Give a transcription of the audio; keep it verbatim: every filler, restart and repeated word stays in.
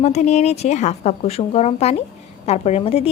মধ্যে নিয়ে নিচ্ছি হাফ কাপ কুসুম গরম পানি। তারপর এর মধ্যে দিয়ে।